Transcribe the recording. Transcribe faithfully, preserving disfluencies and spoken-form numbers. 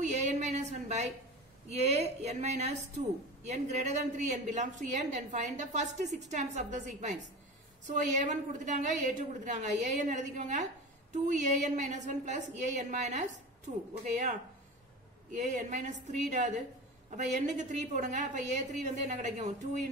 A n minus one by a n minus two. N greater than three, n belongs to N, then find the first six terms of the sequence. So A one கொடுத்துட்டாங்க, A two கொடுத்துட்டாங்க. A n எழுதிக்கோங்க, two A n minus one plus A n minus two. ஓகேயா? A n minus three அது. அப்ப n க்கு three போடுங்க. அப்ப A three வந்து என்ன கிடைக்கும்? two.